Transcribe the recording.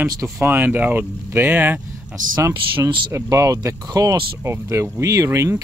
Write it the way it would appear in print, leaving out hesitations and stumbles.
To find out their assumptions about the cause of the veering.